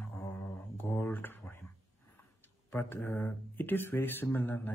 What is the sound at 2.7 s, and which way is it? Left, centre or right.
Speech, centre.